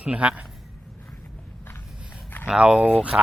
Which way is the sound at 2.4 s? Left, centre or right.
Centre.